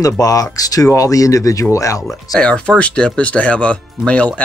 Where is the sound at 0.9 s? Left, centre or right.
Left.